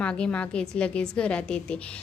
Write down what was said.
मागे मागेच लगेच घरात येते.